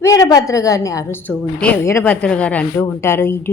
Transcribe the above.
వీరభద్ర గారిని అరుస్తూ ఉంటే వీరభద్ర గారు అంటూ ఉంటారు, ఇటు.